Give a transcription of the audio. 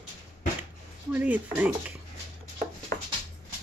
What do you think?